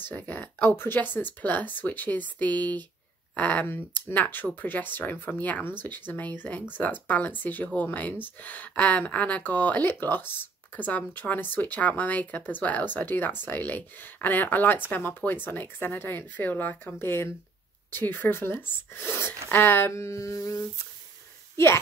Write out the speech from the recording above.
Did I get? Oh, Progessence Plus, which is the natural progesterone from yams, which is amazing. So that balances your hormones. And I got a lip gloss because I'm trying to switch out my makeup as well. So I do that slowly. And I like to spend my points on it because then I don't feel like I'm being too frivolous. Yeah,